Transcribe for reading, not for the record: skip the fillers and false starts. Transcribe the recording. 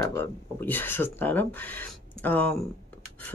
Obudíš se s.